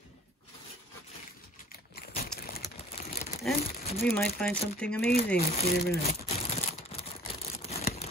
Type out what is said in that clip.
And we might find something amazing. You never know.